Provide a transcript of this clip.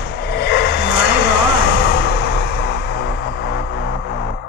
My God.